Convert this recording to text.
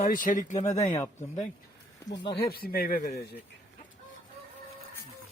Çeliklemeden yaptım ben. Bunlar hepsi meyve verecek.